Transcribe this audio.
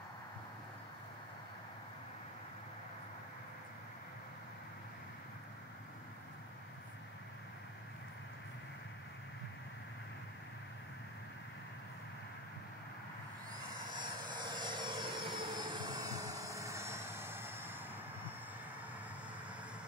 (no speech)